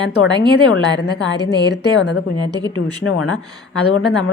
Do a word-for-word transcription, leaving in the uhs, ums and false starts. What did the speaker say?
ഞാൻ തുടങ്ങിയതേ ഉള്ളായിരുന്നു. കാര്യം നേരത്തെ വന്നത് കുഞ്ഞാറ്റയ്ക്ക് ട്യൂഷന് പോകണം. അതുകൊണ്ട് നമ്മൾ.